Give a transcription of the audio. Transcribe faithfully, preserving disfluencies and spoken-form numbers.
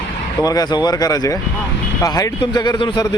तुम्हाला काय असं वर करायचं का? हाईट तुमच्या गरजेनुसार.